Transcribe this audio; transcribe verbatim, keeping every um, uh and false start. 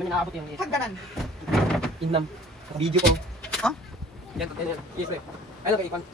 Inaabot yung Hagdanan. Inam. Video ko. Huh? Yan, yan, yan. Yes, pre. Ay, lang kay Ipan.